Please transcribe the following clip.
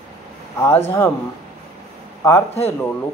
आज हम अर्थ लोलुप।